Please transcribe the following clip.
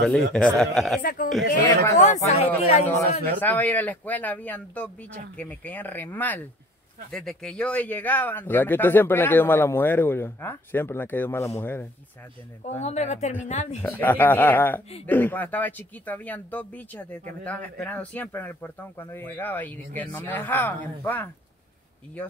Feliz. Esa con qué onza se tira de un solo. Empezaba a ir a la escuela, habían dos bichas que me caían re mal. Desde que yo llegaba. O sea que usted siempre le ha caído mal a las mujeres, Julio. ¿Ah? Siempre le ha caído mal a las mujeres. Quizás desde Con un hombre va a terminar. Desde cuando estaba chiquito habían dos bichas que me estaban esperando siempre en el portón cuando yo llegaba y que no me dejaban en paz. Y yo